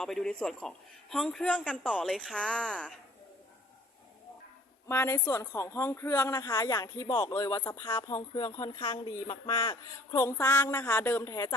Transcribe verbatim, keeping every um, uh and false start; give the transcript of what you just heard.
เราไปดูในส่วนของห้องเครื่องกันต่อเลยค่ะ มาในส่วนของห้องเครื่องนะคะ อย่างที่บอกเลยว่าสภาพห้องเครื่องค่อนข้างดีมากๆ โครงสร้างนะคะ เดิมแท้